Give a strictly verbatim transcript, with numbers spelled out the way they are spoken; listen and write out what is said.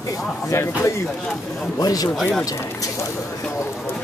What is your gamer tag?